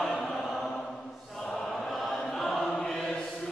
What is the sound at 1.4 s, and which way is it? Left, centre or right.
Choir, centre.